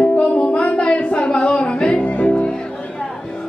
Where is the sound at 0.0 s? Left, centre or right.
Left.